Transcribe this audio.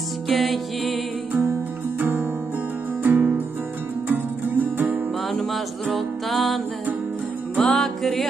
Και γη. Μ' αν μας ρωτάνε μακριά.